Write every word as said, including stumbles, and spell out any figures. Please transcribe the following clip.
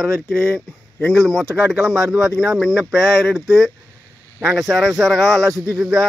வரவேற்கிறேன். எங்களது மொச்சக்காட்டுக்கெல்லாம் மருந்து பார்த்திங்கன்னா முன்ன பேர் எடுத்து நாங்கள் சிறகு சிறகாக எல்லாம் சுற்றிட்டு இருந்தோம்.